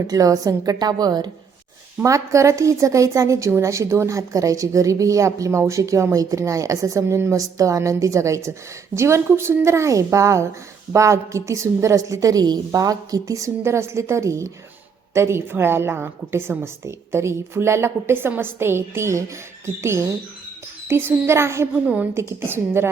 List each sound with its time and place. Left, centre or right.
0.1 s a woman's voice: right
2.0 s a woman's voice: right